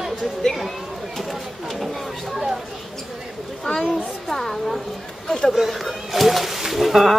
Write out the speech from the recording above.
On spava. Dobro.